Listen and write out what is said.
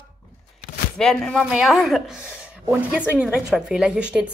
Es werden immer mehr. Und hier ist irgendwie ein Rechtschreibfehler. Hier steht